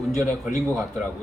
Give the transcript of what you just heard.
운전에 걸린 것 같더라고요.